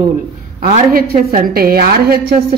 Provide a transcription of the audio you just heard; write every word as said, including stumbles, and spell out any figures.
Rule. RHS అంటే RHS.